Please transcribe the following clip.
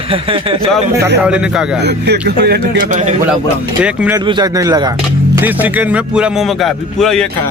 सब टाटा वाले ने खा गया। बोला बोला। 1 मिनट भी शायद नहीं लगा, 30 सेकंड में पूरा मोमो खा, पूरा ये खा।